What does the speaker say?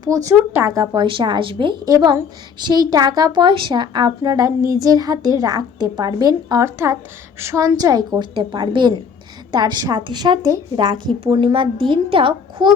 প্রচুর টাকা পয়সা আসবে এবং সেই টাকা পয়সা আপনারা নিজের হাতে রাখতে পারবেন, অর্থাৎ সঞ্চয় করতে পারবেন। তার সাথে সাথে রাখি পূর্ণিমার দিনটাও খুব।